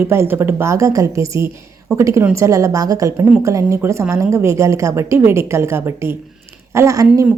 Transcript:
ఉల్లిపాయలతో పాటు బాగా కలిపేసి ఒకటికి 2 సార్లు అలా బాగా కలపండి. ముక్కలన్నీ కూడా సమానంగా వేగాలి కాబట్టి, వేడెక్కాలి కాబట్టి. అలా అన్ని.